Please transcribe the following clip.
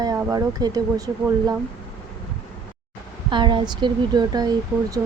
আবারও খেতে বসে পড়লাম। আর আজকের ভিডিওটা এই পর্যন্ত।